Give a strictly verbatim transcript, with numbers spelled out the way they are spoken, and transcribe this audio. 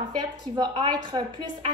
En fait, qui va être plus.